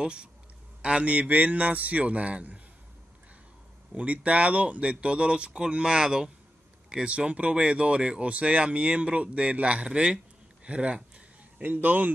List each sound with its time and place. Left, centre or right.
0.0 s a man's voice: centre
3.9 s speech: right
11.6 s speech: right